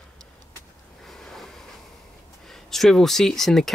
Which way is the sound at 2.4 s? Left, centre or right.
Centre.